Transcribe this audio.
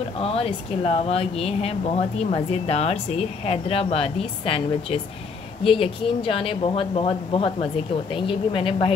और इसके अलावा ये हैं बहुत ही मज़ेदार से हैदराबादी सैंडविचेस। ये यकीन जाने बहुत बहुत बहुत मज़े के होते हैं। ये भी मैंने बाहर।